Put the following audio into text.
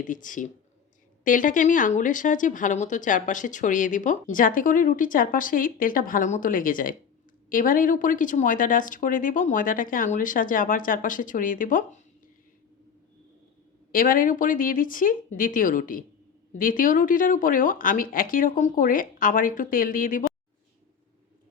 দিচ্ছি। তেলটাকে আমি আঙুলের সাহায্যে ভালো মতো চারপাশে ছড়িয়ে দিব, যাতে করে রুটির চারপাশেই তেলটা ভালো মতো লেগে যায়। এবার এর উপরে কিছু ময়দা ডাস্ট করে দেব। ময়দাটাকে আঙুলের সাহায্যে আবার চারপাশে ছড়িয়ে দেব। এবার এর উপরে দিয়ে দিচ্ছি দ্বিতীয় রুটি। দ্বিতীয় রুটিটার উপরেও আমি একই রকম করে আবার একটু তেল দিয়ে দিব।